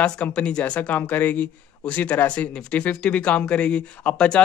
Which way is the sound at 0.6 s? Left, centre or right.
Left.